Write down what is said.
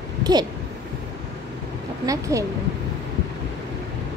खेल, अपना खेल लो।